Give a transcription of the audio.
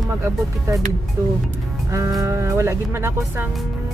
Mag-abot kita didto. Wala gid man ako sang